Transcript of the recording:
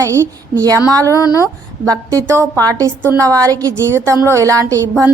ఈ నియమాలను భక్తితో పాటిస్తున్న వారికి జీవితంలో ఎలాంటి ఇబ్బందులు.